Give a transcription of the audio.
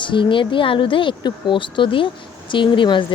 ঝিঙে দিয়ে আলু দিয়ে একটু পোস্ত দিয়ে চিংড়ি মাছ দিয়ে।